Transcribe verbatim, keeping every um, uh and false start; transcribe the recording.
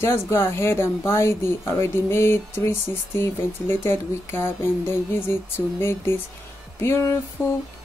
Just go ahead and buy the already made three sixty ventilated wig cap and then use it to make this beautiful.